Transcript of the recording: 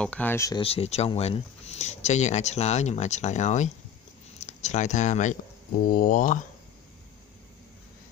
开始学中文。ចឹងយើងអាចឆ្លើយខ្ញុំអាចឆ្លើយឲ្យឆ្លើយថាម៉េច？我。